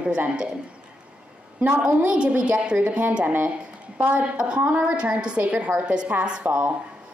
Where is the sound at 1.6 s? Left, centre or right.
Right.